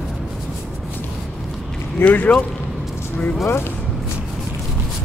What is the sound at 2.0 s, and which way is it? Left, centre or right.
Speech, left.